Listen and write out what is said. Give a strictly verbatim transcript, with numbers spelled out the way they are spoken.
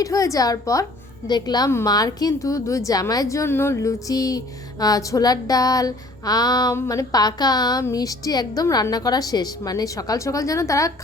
হয়ে যাওয়ার পর দেখলাম মার কিন্তু দুই জামাইয়ের জন্য লুচি, ছোলার ডাল, আম, মানে পাকা আম, মিষ্টি একদম রান্না করা শেষ। মানে সকাল সকাল যেন তারা।